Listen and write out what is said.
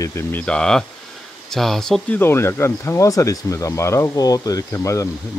됩니다. 자, 소띠도 오늘 약간 탕화살이 있습니다. 말하고 또 이렇게